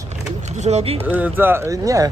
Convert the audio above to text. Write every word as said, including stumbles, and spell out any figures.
Duże nogi? Y, za, nie.